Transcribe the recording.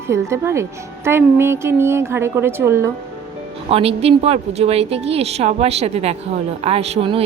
ফেলতে পারে? তাই মেয়েকে নিয়ে ঘাড়ে করে চললো। অনেকদিন পর পুজো বাড়িতে গিয়ে সবার সাথে দেখা হলো। আর সোনু।